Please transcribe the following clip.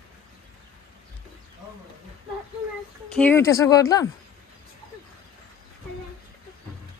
TV ünitesine koydular mı? Evet.